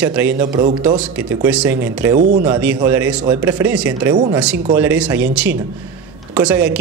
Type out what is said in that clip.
Trayendo productos que te cuesten entre 1 a 10 dólares o de preferencia entre 1 a 5 dólares ahí en China. Cosa que aquí